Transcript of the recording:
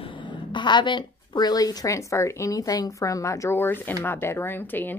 I haven't really transferred anything from my drawers in my bedroom to in